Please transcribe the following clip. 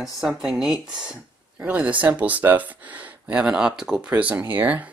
Something neat, really the simple stuff. We have an optical prism here.